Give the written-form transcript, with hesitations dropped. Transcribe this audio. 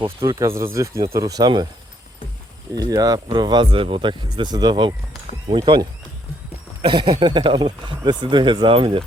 Powtórka z rozrywki, no to ruszamy. I ja prowadzę, bo tak zdecydował mój koń. On decyduje za mnie.